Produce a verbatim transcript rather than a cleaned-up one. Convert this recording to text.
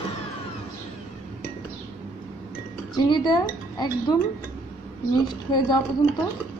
চিনিটা একদম মিক্সড হয়ে যাওয়া পর্যন্ত।